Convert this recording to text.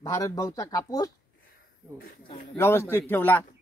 भारत भाऊचा कापूस व्यवस्थित ठेवला.